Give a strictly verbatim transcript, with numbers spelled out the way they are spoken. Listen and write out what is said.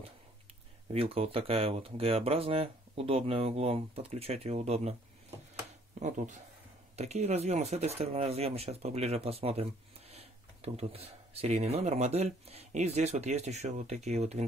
Вилка вот такая вот Г-образная, удобная углом, подключать ее удобно. Ну, тут такие разъемы, с этой стороны разъемы, сейчас поближе посмотрим. Тут вот серийный номер, модель. И здесь вот есть еще вот такие вот.